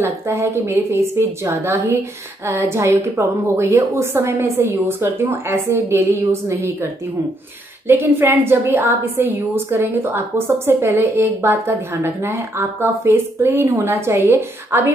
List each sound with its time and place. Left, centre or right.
0.0 s a woman's voice: right
7.9 s a woman's voice: right